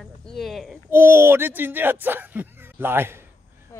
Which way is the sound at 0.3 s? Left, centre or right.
Centre.